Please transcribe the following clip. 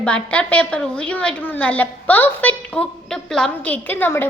butter paper ഊരി മാറ്റുമ്പോൾ നല്ല perfect cooked plum cake നമ്മുടെ